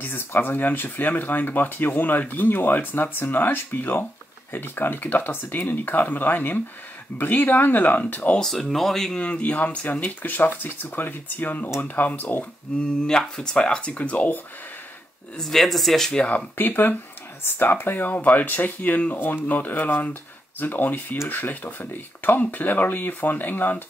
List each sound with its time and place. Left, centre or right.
0.0 s speech: left
8.4 s speech: centre
9.1 s speech: left
12.7 s speech: centre
15.3 s speech: centre
16.3 s speech: left